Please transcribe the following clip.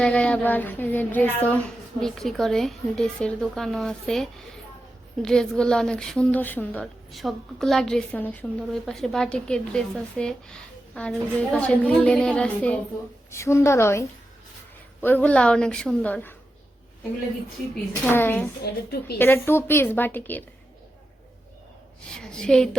জায়গায় আবার এই যে ড্রেসও বিক্রি করে, ড্রেসের দোকানও আছে। ড্রেসগুলো অনেক সুন্দর সুন্দর, সবগুলা ড্রেস অনেক সুন্দর। ওই পাশে বাটিকের ড্রেস আছে, আর ওই যে ওই পাশে লিলেনের আছে, সুন্দর হয় ওইগুলা অনেক সুন্দর। এগুলো কি থ্রি পিস? হ্যাঁ, এটা 2 পিস। এটা 2 পিস বাটিকের। সেই তো।